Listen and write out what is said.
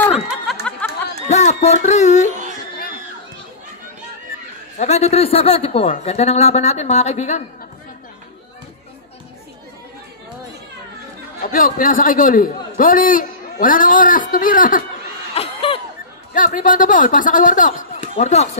Gap for 3. 73-74. Ganda ng laban natin, mga kaibigan. Obyog, pinasa kay Goli. Goli, wala nang oras, tumira. Gap, rebound the ball. Pasa kay Wardox. Wardox.